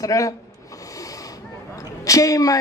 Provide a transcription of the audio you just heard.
Cei mai